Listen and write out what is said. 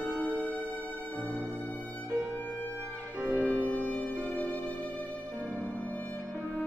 (no speech)